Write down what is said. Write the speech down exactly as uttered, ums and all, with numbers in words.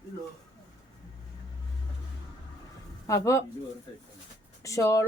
അപ്പോൾ ഷോൾ.